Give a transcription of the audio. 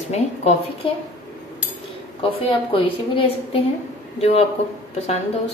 इसमें कॉफ़ी के, कॉफ़ी आप कोई सी भी ले सकते हैं जो आपको पसंद हो।